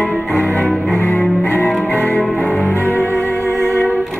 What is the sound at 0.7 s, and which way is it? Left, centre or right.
Cello, centre.